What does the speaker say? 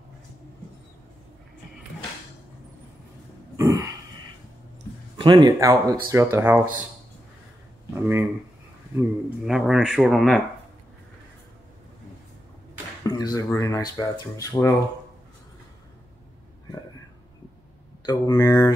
Plenty of outlets throughout the house. I mean, not running short on that. This is a really nice bathroom as well. Double mirrors.